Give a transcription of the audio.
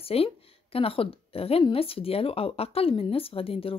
كناخذ غير النصف ديالو او أقل من النصف، غادي نديرو.